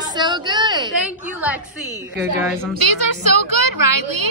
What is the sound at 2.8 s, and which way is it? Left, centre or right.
Speech, right.